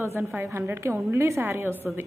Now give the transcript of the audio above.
1500కి only sari వస్తుంది.